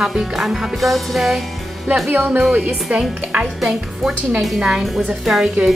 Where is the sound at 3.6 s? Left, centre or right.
Centre.